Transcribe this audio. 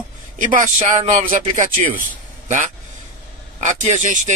E baixar novos aplicativos, tá? Aqui a gente tem